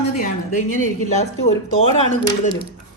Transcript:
സംഗതിയാണ്. ഇത് ഇങ്ങനെ ഇരിക്കും. ലാസ്റ്റ് ഒരു തോടാണ് കൂടുതലും.